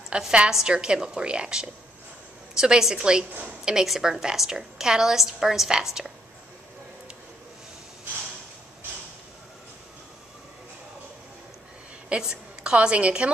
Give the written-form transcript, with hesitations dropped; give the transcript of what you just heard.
A faster chemical reaction. So basically, it makes it burn faster. Catalyst burns faster. It's causing a chemical